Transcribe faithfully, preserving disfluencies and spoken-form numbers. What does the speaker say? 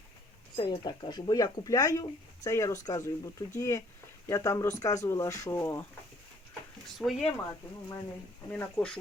Це я так кажу, бо я купляю, це я розказую, бо тоді я там розказувала, що своє мати, ну, в мене ми на кошу.